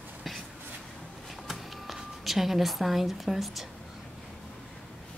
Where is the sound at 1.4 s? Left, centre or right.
Centre.